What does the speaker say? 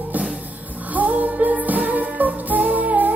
Håpløshet på kne.